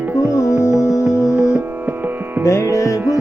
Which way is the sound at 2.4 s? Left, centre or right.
Left.